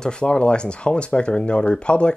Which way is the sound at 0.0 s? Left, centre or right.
Centre.